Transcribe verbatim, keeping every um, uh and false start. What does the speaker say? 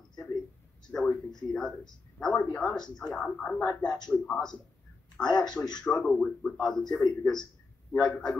Positivity so that way we can feed others. And I want to be honest and tell you, I'm, I'm not naturally positive. I actually struggle with, with positivity because, you know, I, I grew